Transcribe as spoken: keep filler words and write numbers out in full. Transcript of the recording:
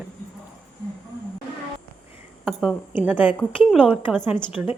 അപ്പം ഇന്നത്തെ കുക്കിംഗ് വ്ളോഗൊക്കെ അവസാനിച്ചിട്ടുണ്ട്.